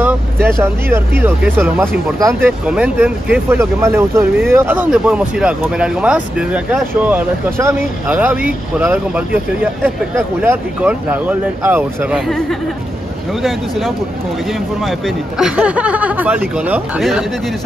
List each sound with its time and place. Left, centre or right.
0.0 s speech: centre